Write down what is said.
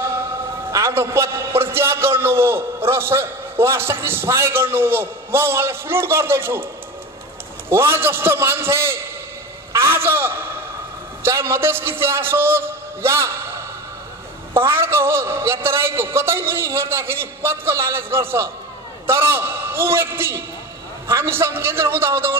आफ्नो पद परित्याग गर्नुभयो र उहाँ सेक्रिफाइस गर्नुभयो। म उहाँलाई सल्युट गर्दछु। उहाँ जस्तो मान्छे आज चाहे मधेसको इतिहास होस् या पहाडको होस् या तराईको, कतै पनि हेर्दाखेरि पदको लालच गर्छ, तर ऊ व्यक्ति हामीसँग केन्द्र हुँदा हुँदा।